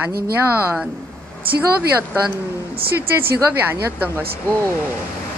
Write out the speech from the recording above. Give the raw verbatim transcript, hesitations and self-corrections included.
아니면 직업이었던, 실제 직업이 아니었던 것이고.